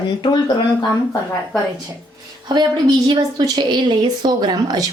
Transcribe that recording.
Control કરવાનું કામ કરે છે. હવે આપણે બીજી વસ્તુ છે એ લઈએ 100 ગ્રામ અજમો.